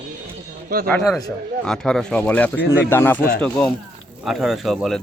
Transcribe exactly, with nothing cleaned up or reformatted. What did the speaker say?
আঠারোশো। আঠারোশো বলে। এত সুন্দর দানা পুষ্ট গম আঠারোশো বলে।